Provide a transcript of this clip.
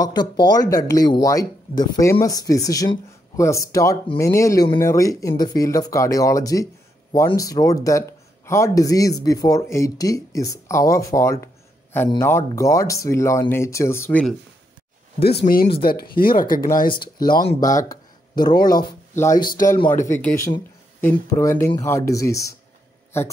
Dr. Paul Dudley White, the famous physician who has taught many a luminary in the field of cardiology, once wrote that heart disease before 80 is our fault and not God's will or nature's will. This means that he recognized long back the role of lifestyle modification in preventing heart disease.